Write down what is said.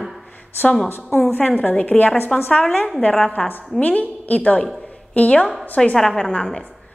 Somos un centro de cría responsable de razas mini y toy. Y yo soy Sara Fernández.